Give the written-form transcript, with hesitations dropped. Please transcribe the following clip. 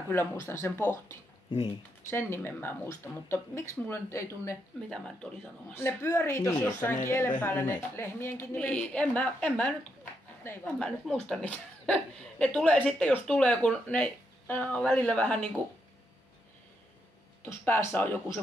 Kyllä muistan sen Pohtin. Niin. Sen nimen mä muistan, mutta miksi mulle nyt ei tunne, mitä mä nyt olin sanomassa. Ne pyörii tuossa jossain kielen päällä ne lehmienkin nimet. Niin, en mä nyt muista niitä. Ne tulee sitten, jos tulee, kun ne välillä vähän niin kuin tuossa päässä on joku se.